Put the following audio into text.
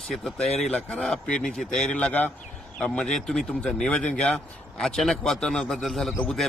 शेतात तयारीला करा, पेरणीची तयारी लागा. म्हणजे तुम्ही तुमचं नियोजन घ्या. अचानक वातावरणात बदल झाला तर उद्या.